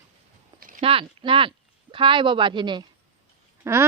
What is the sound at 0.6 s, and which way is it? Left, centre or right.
Speech, right.